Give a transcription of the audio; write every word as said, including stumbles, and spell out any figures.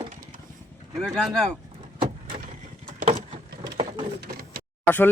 এবার টান দাও। আসলে।